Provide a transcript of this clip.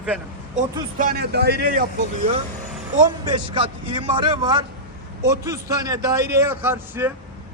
Efendim 30 tane daire yapılıyor. 15 kat imarı var. 30 tane daireye karşı.